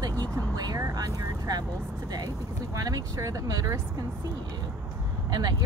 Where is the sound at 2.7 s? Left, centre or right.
Right.